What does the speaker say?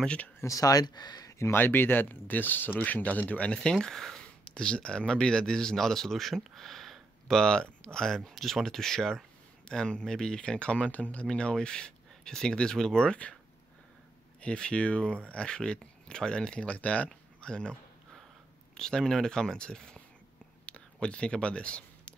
Damaged inside. It might be that this solution doesn't do anything. It might be that this is not a solution, but I just wanted to share, and maybe you can comment and let me know if you think this will work, if you actually tried anything like that. I don't know. Just let me know in the comments what you think about this.